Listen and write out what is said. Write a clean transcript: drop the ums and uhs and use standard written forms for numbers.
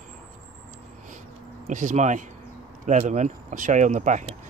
This is my Leatherman. I'll show you on the back.